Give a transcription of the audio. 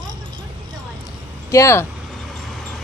ક્યાં?